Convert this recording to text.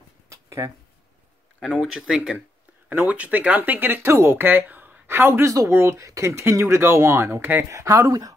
Okay? I know what you're thinking. I know what you're thinking. I'm thinking it too, okay? How does the world continue to go on, okay? How do we...